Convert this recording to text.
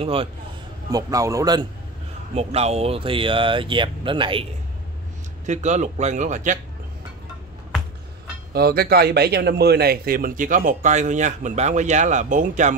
Thôi. Một đầu nổ đinh, một đầu thì dẹp để nạy, thiết kế lục lăng rất là chắc. Cái cây 750 này thì mình chỉ có một cây thôi nha, mình bán với giá là 400.